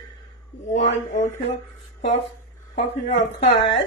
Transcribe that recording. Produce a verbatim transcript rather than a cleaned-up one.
One or two, horse, horse, cars.